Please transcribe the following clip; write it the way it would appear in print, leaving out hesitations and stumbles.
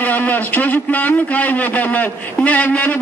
Çocuklarını kaybedenler, ne evleri.